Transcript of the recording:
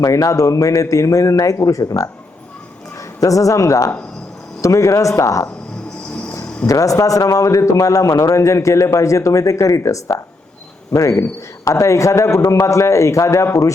महिना, 2 महिने, 3 महिने नाही करू शकणार. जसं समजा तुम्ही गृहस्थ आहात, गृहस्थाश्रमामध्ये तुम्हाला मनोरंजन केले पाहिजे, तुम्ही ते करीत असता, बरोबर की नाही? आता एखाद्या कुटुंबातल्या एखाद्या पुरुष.